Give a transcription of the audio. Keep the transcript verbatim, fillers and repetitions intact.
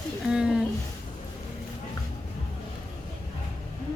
Hmm.